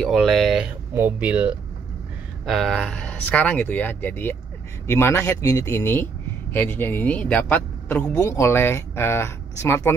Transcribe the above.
Oleh mobil sekarang gitu ya. Jadi di mana head unit ini dapat terhubung oleh smartphone.